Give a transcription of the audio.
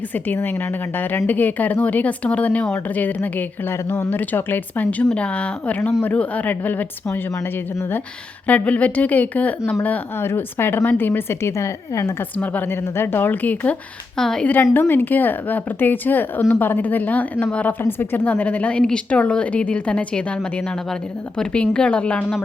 Set ചെയ്യുന്നത് എങ്ങനെയാണ് കണ്ടത്. രണ്ട് കേക്കായിരുന്നു, ഒരേ കസ്റ്റമർ തന്നെ ഓർഡർ ചെയ്തിരുന്ന കേക്കുകളായിരുന്നു. ഒന്നൊരു ചോക്ലേറ്റ് സ്പഞ്ചും ഒരെണ്ണം ഒരു റെഡ് വെൽവെറ്റ് സ്പോഞ്ചുമാണ് ചെയ്തിരുന്നത്. Red velvet cake നമ്മൾ ഒരു സ്പൈഡർമാൻ തീമിൽ സെറ്റ് ചെയ്താണ് കസ്റ്റമർ പറഞ്ഞിരുന്നത്. ഡോൾ കേക്ക്, ഇത് രണ്ടും എനിക്ക് പ്രത്യേകിച്ച് ഒന്നും പറഞ്ഞിരുന്നില്ല, റെഫറൻസ് പിക്ചറും തന്നിരുന്നില്ല. എനിക്കിഷ്ടമുള്ള രീതിയിൽ തന്നെ ചെയ്താൽ മതിയെന്നാണ് പറഞ്ഞിരുന്നത്. അപ്പോൾ ഒരു പിങ്ക് കളറിലാണ് നമ്മൾ.